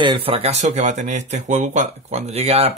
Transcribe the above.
El fracaso que va a tener este juego cuando llegue a